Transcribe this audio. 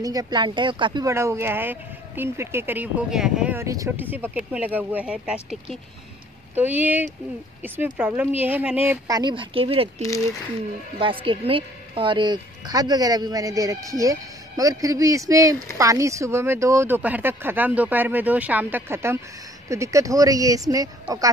का प्लांट है और काफ़ी बड़ा हो गया है, 3 फीट के करीब हो गया है और ये छोटी सी बकेट में लगा हुआ है प्लास्टिक की। तो ये इसमें प्रॉब्लम ये है, मैंने पानी भर के भी रखती हूँ एक बास्केट में और खाद वगैरह भी मैंने दे रखी है, मगर फिर भी इसमें पानी सुबह में दो, दोपहर तक ख़त्म, दोपहर में दो, शाम तक ख़त्म, तो दिक्कत हो रही है इसमें। और काफ़ी।